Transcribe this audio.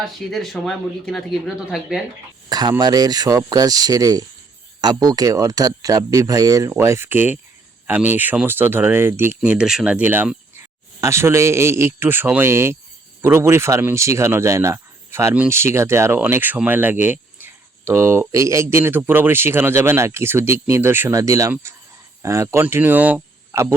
শীতের সময় মুরগি কেনা থেকে বিরত থাকবেন। খামারের সব কাজ সেরে আপুকে অর্থাৎ রাব্বি ভাইয়ের ওয়াইফকে আমি সমস্ত ধরনের দিক নির্দেশনা দিলাম। আসলে এই একটু সময়ে পুরোপুরি ফার্মিং শেখানো যায় না, ফার্মিং শেখাতে আরও অনেক সময় লাগে। তো এই একদিনে তো পুরোপুরি শেখানো যাবে না, কিছু দিক নির্দেশনা দিলাম। কন্টিনিউ।